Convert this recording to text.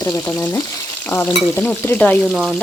പെട്ടെന്ന് തന്നെ വെന്ത് കിട്ടുന്നു. ഒത്തിരി ഡ്രൈ ഒന്നും ആവണ്ട.